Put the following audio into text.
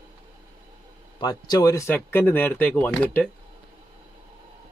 പച്ച ഒരു സെക്കൻഡ് നേരത്തേക്ക് വന്നിട്ട്.